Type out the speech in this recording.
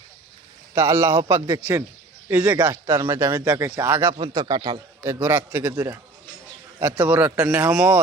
তা আল্লাহ পাক দেখছেন, এই যে গাছটার মধ্যে আমি দেখাইছি আগা পর্যন্ত কাঁঠাল, এই গোড়ার থেকে দূরে এত বড় একটা নেহমত।